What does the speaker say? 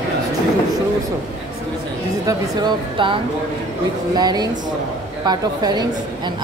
শুরু করছো। This is the viscera of tongue with larynx, part of pharynx and